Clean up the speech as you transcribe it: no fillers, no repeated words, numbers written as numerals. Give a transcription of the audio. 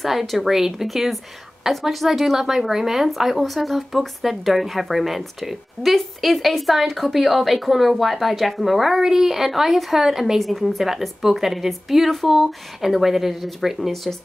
Excited to read because as much as I do love my romance, I also love books that don't have romance too. This is a signed copy of A Corner of White by Jacqueline Moriarty, and I have heard amazing things about this book, that it is beautiful and the way that it is written is just